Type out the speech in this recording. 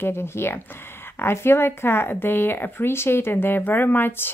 getting here. I feel like they appreciate and they're very much